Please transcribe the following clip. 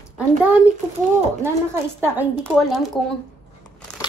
Ang dami ko po na naka-stock. Ay, hindi ko alam kung